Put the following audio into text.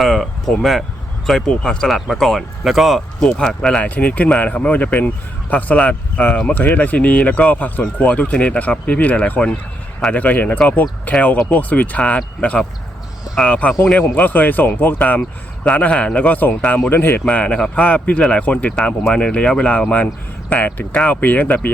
ผมอะเคยปลูกผักสลัดมาก่อน แล้วก็ปลูกผักหลาย ๆ ชนิดขึ้นมานะครับ ไม่ว่าจะเป็นผักสลัดมะเขือเทศราชินี แล้วก็ผักสวนครัวทุกชนิดนะครับพี่ๆหลาย ๆ คนอาจจะเคยเห็นแล้วก็พวก kale กับพวก Swiss chard นะครับ ผักพวกนี้ผมก็เคยส่งพวกตามร้านอาหาร แล้วก็ส่งตามโมเดิร์นเทรดมานะครับถ้าพี่หลาย ๆ คนติดตามผมมาในระยะเวลาประมาณ 8-9 ปีตั้งแต่ปี